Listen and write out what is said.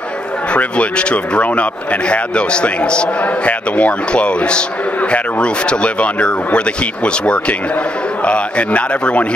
Privileged to have grown up and had those things, had the warm clothes, had a roof to live under where the heat was working, and not everyone here.